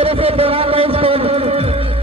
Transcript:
से दौरान स्कूल।